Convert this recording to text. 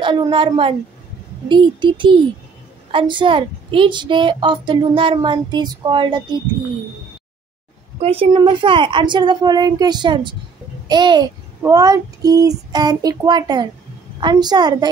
A lunar month. D. Tithi. Answer. Each day of the lunar month is called a Tithi. Question number 5. Answer the following questions. A. What is an equator? Answer. The